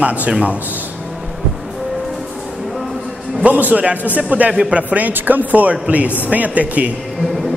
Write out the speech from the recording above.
Amados irmãos, vamos orar. Se você puder vir para frente, come forward, please. Vem até aqui.